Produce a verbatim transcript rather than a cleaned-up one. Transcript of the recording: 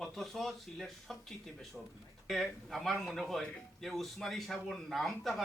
অথচ সিলেট সবচেয়ে বেশি অবহেলিত। আমার মনে হয় যে উসমানী সাহেবের নাম থাকা।